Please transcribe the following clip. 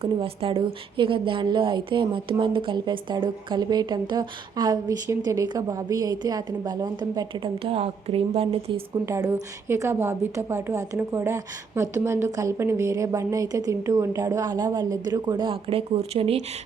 వస్తాడు. ఇక దానిలో అయితే మత్తుమందు కలిపేస్తాడు. కలిపేయటంతో ఆ విషయం తెలియక బాబీ అయితే అతను బలవంతం పెట్టడంతో ఆ క్రీమ్ బన్ను తీసుకుంటాడు. ఇక బాబీతో పాటు అతను కూడా మత్తుమందు కలపని వేరే బన్ అయితే తింటూ ఉంటాడు. అలా వాళ్ళిద్దరూ కూడా అక్కడే కూర్చొని.